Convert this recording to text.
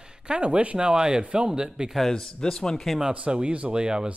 Kind of wish now I had filmed it because this one came out so easily.